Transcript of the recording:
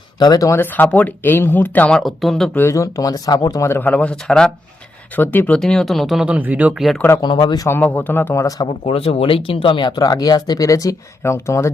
তবে তোমাদের সাপোর্ট এই মুহূর্তে আমার অত্যন্ত প্রয়োজন। তোমাদের সাপোর্ট, তোমাদের ভালোবাসা ছাড়া সত্যি প্রতিনিয়ত নতুন নতুন ভিডিও ক্রিয়েট করা কোনোভাবেই সম্ভব হতো না। তোমরা সাপোর্ট করেছো বলেই কিন্তু আমি এতটা এগিয়ে আসতে পেরেছি এবং তোমাদের।